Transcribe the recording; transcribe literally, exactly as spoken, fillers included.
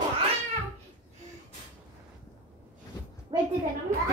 Wait, did I?